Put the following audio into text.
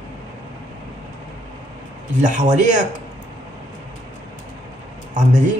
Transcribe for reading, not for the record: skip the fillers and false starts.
اللي حواليك عمالين.